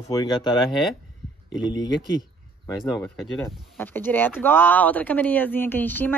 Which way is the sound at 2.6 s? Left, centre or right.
Centre.